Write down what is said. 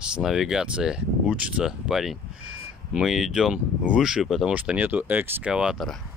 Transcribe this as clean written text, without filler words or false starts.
С навигацией учится парень. Мы идем выше, потому что нету экскаватора.